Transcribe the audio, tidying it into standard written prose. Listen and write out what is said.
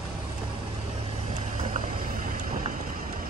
(no speech)